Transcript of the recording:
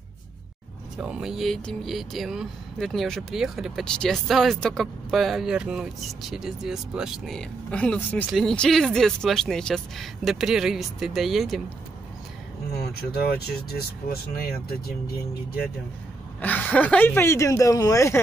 Все, мы едем, едем. Вернее, уже приехали почти. Осталось только повернуть через две сплошные. Ну, в смысле, не через две сплошные. Сейчас до прерывистой доедем. Ну, что, давай через две сплошные отдадим деньги дядям. И поедем домой.